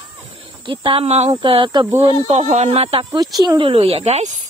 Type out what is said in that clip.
Kita mau ke kebun pohon mata kucing dulu ya guys.